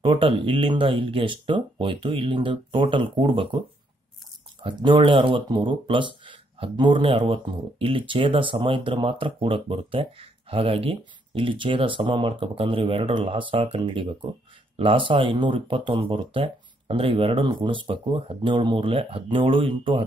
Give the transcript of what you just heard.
Total ಇಲ್ಲಿಂದ ಇಲ್ಲಿಗೆ ಎಷ್ಟು ಹೋಯ್ತು, ಇಲ್ಲಿಂದ ಟೋಟಲ್ ಕೂಡಬೇಕು. 17ನೇ 63 ಪ್ಲಸ್ 13ನೇ 63. ಇಲ್ಲಿ ಛೇದ ಸಮ ಇದ್ದರೆ ಮಾತ್ರ ಕೂಡಕ್ಕೆ ಬರುತ್ತೆ. ಹಾಗಾಗಿ ಇಲ್ಲಿ ಛೇದ ಸಮ ಮಾಡ್ಕೋಬೇಕಂದ್ರೆ ಇವೆರಡರ ಲಾಸ ಕಂಡುಹಿಡಿಬೇಕು. ಲಾಸ 221 ಬರುತ್ತೆ. ಅಂದರೆ ಇವೆರಡನ್ನು ಗುಣಿಸ್ಬೇಕು. 17 ಮೂರಲೆ 17 ಇಂಟು.